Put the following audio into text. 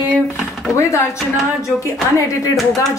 With अर्चना, जो कि unedited होगा।